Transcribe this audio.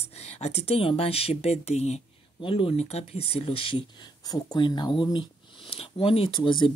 àti téèyàn bá ń ṣe birthday yẹn, wọ́n lòun ní kábíyèsí lọ ṣe fún Queen Naomi. Wọ́n ní it was a.